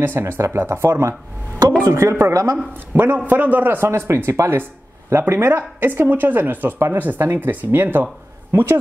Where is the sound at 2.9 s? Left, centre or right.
Right.